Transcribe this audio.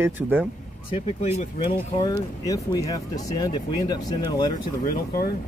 To them? Typically with rental car, if we have to send, if we end up sending a letter to the rental car,